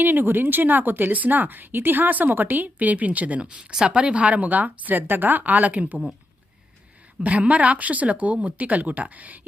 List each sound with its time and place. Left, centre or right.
0.0 s speech: right
1.1 s a woman's voice: right
3.4 s speech: right
4.2 s a woman's voice: right
7.2 s speech: right